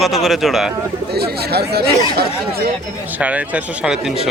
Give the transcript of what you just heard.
কত করে জোড়া? 450, 350। 450, 350।